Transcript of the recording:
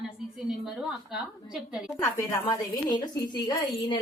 CC number అక్క చెప్తుంది. నా పేరు రమాదేవి. నేను సీసీగా ఈ నెల.